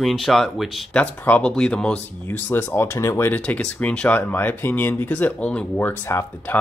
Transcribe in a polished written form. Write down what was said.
Screenshot, which that's probably the most useless alternate way to take a screenshot in my opinion, because it only works half the time.